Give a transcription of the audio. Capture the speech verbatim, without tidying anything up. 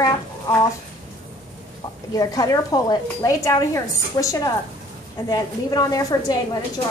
Wrap off, either cut it or pull it, lay it down in here and squish it up, and then leave it on there for a day and let it dry.